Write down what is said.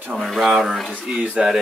On my router and just ease that